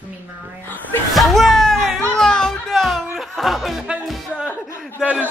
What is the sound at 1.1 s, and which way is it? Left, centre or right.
Speech, centre.